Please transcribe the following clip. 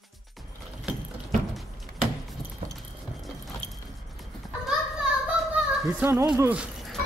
Baba, baba. Nisa ne oldu?